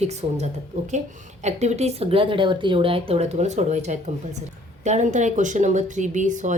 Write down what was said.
Fix होऊन जातात. Okay, activity सगळ्या धड्यावरती जेवढ्या आहेत तेवढ्या तुम्हाला सोडवायच्या आहेत कंपल्सरी. त्यानंतर आहे question number 3B, solve.